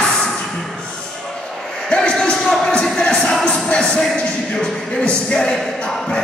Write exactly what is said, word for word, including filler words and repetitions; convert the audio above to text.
De Deus. Eles não estão apenas interessados nos presentes de Deus, eles querem a presença.